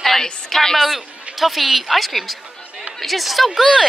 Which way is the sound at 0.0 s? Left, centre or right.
Centre.